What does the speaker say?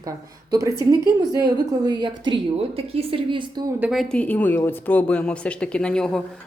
То працівники музею виклали як тріо такий сервіз, то давайте і ми от спробуємо все ж таки на нього.